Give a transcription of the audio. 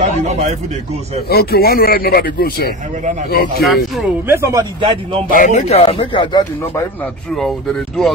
The number even dey go sef. Okay, one way number dey go sef. Okay. Na true. Make somebody guide the number. Make I dial the number if na true or they dey do.